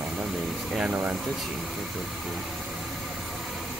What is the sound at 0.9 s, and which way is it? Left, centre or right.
Speech, right.